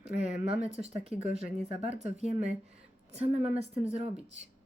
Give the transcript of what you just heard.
Mamy coś takiego, że nie za bardzo wiemy, co my mamy z tym zrobić.